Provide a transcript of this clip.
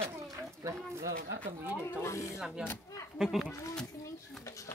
Đây, giờ bác cầm ví để cháu đi làm việc.